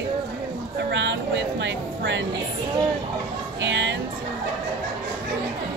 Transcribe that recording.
Around with my friends and.